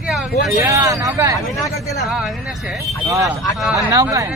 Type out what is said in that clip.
या, नाव काय? अविनाश आहे. हा, नाव काय?